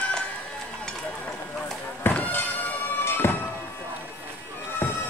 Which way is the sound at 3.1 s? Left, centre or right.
Left.